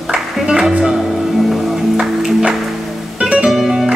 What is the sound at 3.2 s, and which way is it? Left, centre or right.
Music, centre.